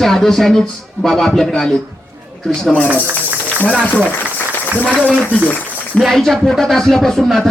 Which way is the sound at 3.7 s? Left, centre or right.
Right.